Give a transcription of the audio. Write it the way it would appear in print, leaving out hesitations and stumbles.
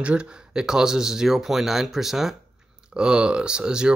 It causes 0.9%, 0.